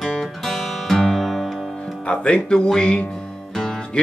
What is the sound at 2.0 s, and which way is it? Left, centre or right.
Music, left.